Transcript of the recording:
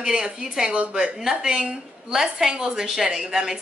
I'm getting a few tangles, but nothing, less tangles than shedding, if that makes